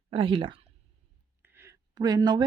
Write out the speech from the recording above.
राहिला. पुढे नवव्या.